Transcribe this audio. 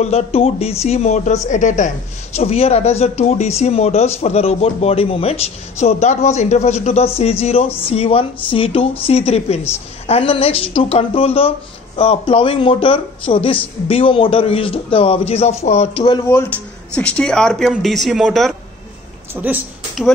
The two DC motors at a time. So we are attached the two DC motors for the robot body movements. So that was interfaced to the C0, C1, C2, C3 pins. And the next, to control the plowing motor, so this BO motor used, which is of 12 volt 60 RPM DC motor. So this 12